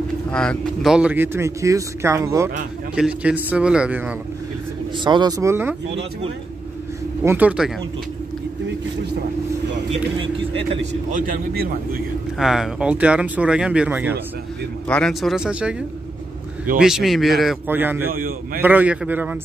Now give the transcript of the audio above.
Ha, dollarga 7200 kami bor. Kelishsa bo'ladi bemalol. Savdosi bo'ldimi? Savdosi bo'ldi. 14 ekan. 14. 7200 qilishdi. Yo'q, 7200 aytilishi. 6,5ga bermadi uyga. Ha, 6,5 so'ragan, bermagan. So'radi, bermadi. Variant so'rasachi aka? Yo'q. 5000 berib qolganini Yo'q, bir oyga qilib beraman.